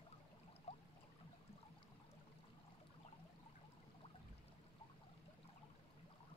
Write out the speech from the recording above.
(no speech)